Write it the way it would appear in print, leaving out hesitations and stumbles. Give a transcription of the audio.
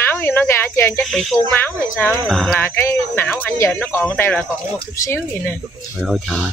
Máu nó ra hết trơn, chắc bị khô máu hay sao là cái não ảnh giờ nó còn đây là còn một chút xíu gì nè. Trời ơi trời.